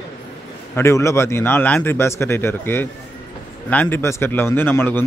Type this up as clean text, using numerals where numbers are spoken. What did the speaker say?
அப்படியே உள்ளே பார்த்தீங்கன்னா laundry basket item இருக்குது. லாண்ட்ரி பேஸ்கெட்டில் வந்து நம்மளுக்கு வந்து.